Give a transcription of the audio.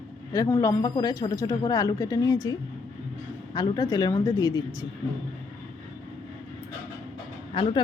এরকম লম্বা করে ছোট ছোট করে আলু কেটে নিয়েছি, আলুটা তেলের মধ্যে দিয়ে দিচ্ছি। আলুটা।